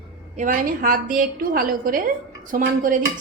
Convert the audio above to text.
এবার আমি হাত দিয়ে একটু ভালো করে সমান করে দিচ্ছি।